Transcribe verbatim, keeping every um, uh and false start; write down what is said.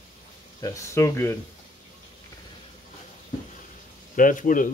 That's so good. That's what it